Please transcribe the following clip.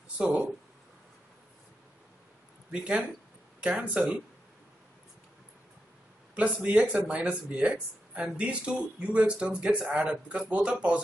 So we can cancel plus Vx and minus Vx, and these two ux terms gets added because both are positive.